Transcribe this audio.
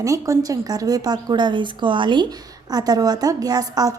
కొంచెం కరివేపాకు కూడా వేసుకోవాలి. ఆ తర్వాత గ్యాస్ ఆఫ్.